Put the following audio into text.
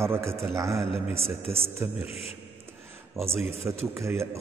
حركة العالم ستستمر. وظيفتك.